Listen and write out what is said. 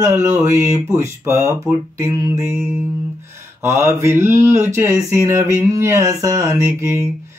ఈ పుష్ప పుట్టింది. ఆ విల్లు చేసిన విన్యాసానికి.